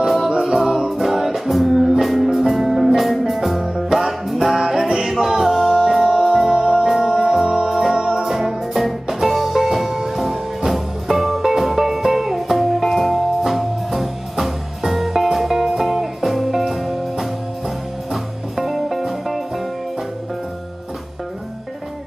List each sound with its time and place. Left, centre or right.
0.4 s music: centre
4.6 s music: centre
6.5 s music: centre
6.9 s music: centre
7.4 s music: centre
7.7 s music: centre